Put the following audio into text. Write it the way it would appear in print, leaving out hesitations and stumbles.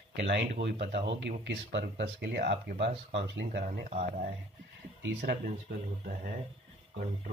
Client को भी पता हो कि वो किस पर्पस के लिए आपके पास काउंसलिंग कराने आ रहा है। तीसरा प्रिंसिपल होता है कंट्रोल।